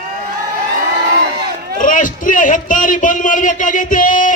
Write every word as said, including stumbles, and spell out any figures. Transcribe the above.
ರಾಷ್ಟ್ರೀಯ ಹೆದ್ದಾರಿ ಬಂದ್ ಮಾಡ್ಬೇಕಾಗೈತೆ.